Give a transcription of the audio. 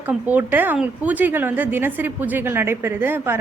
போட்டு அவங்களுக்கு பூஜைகள் வந்து தினசரி பூஜைகள் நடைபெறுது.